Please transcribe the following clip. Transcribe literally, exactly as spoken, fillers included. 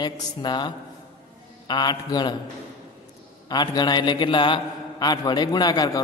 એક્સના આઠ ગણા. આઠ ગણા એટલે કેટલા? આઠ વડે ગુણાકાર કરો.